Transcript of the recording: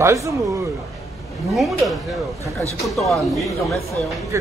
말씀을 너무 잘하세요. 잠깐 10분 동안 얘기 좀 했어요.